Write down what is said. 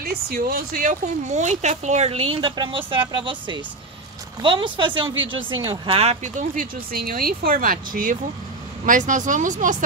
Delicioso e eu com muita flor linda para mostrar para vocês. Vamos fazer um videozinho rápido, um videozinho informativo, mas nós vamos mostrar.